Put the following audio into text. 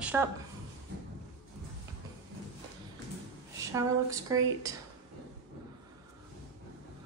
Up. Shower looks great.